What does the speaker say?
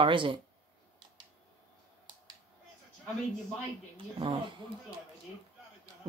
Is it? I mean, you might do. You've scored once already.